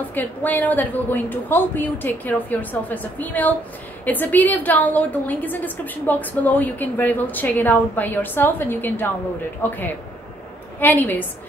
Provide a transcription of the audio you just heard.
Self-care planner that will going to help you take care of yourself as a female. It's a PDF download. The link is in description box below. You can very well check it out by yourself and you can download it. Okay. Anyways,